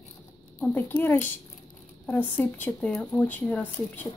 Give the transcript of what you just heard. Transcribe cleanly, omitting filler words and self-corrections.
Он такие рассыпчатые, очень рассыпчатые.